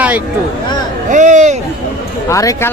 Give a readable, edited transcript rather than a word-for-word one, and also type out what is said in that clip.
একটু। আরে।